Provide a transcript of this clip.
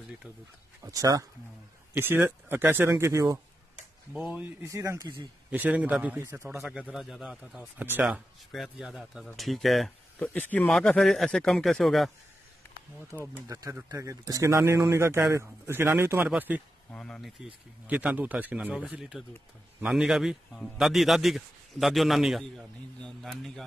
Litre दूध। अच्छा, इसी कैसे रंग की थी वो? वो इसी रंग की थी। इसी रंग की दादी थी। इससे थोड़ा सा गदरा ज्यादा आता था उसमें। अच्छा, सफेद ज्यादा आता था। ठीक है। तो इसकी माँ का फिर ऐसे कम कैसे हो गया? वो तो डट्ठे डुट्ठे के। इसकी नानी नूनी का क्या है? इसकी नानी भी तुम्हारे पास थी? हाँ, नानी थी इसकी। कितना दूध था इसकी नानी का? 24 लीटर दूध था। नानी का भी? हाँ। दादी दादी दादी और नानी का? नहीं, नानी का।